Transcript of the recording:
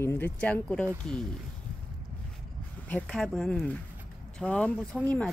늦장꾸러기 백합은 전부 송이만.